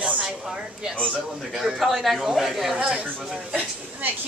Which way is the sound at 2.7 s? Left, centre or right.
Right.